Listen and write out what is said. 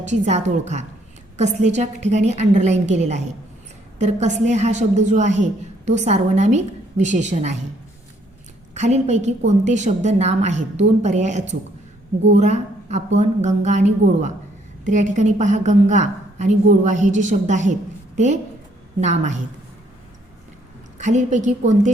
जात ओळखा. कसलेच्या ठिकाणी अंडरलाईन केलेला आहे. तर कसले हा शब्द जो आहे तो सार्वनामिक विशेषण आहे. खालीलपैकी कोणते शब्द नाम आहेत? दोन पर्याय अचूक. गोरा, आपण, गंगा आणि गोडवा. तर या ठिकाणी पहा, गंगा आणि गोडवा हे जे शब्द आहेत ते नाम आहेत. खालीलपैकी कोणते